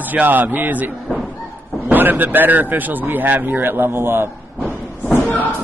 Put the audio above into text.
Job. He is one of the better officials we have here at Level Up.